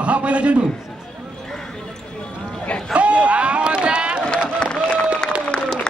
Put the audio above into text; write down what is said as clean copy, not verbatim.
हा पहिला चेंडू.